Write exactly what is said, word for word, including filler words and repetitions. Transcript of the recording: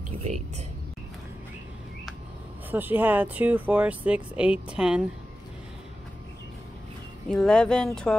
Incubate. So she had two, four, six, eight, ten, eleven, twelve.